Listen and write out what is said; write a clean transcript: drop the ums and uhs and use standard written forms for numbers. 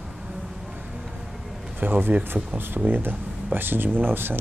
Ferrovia que foi construída a partir de